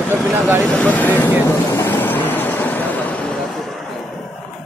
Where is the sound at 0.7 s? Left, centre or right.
Left.